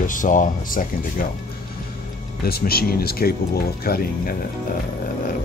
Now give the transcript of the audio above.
Just saw a second ago. This machine is capable of cutting a